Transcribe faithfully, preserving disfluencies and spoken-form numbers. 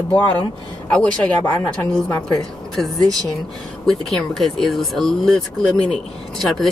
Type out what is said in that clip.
Bottom. I would show y'all, but I'm not trying to lose my position with the camera because it was a little, little minute to try to position.